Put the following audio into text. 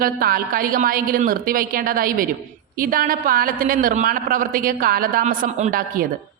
താൽക്കാലികമായെങ്കിലും നിർത്തിവയ്ക്കേണ്ടതായി വരും. ഇതാണ് പാലത്തിന്റെ നിർമ്മാണ പ്രവൃത്തിക്ക് കാലതാമസം ഉണ്ടാക്കിയത്.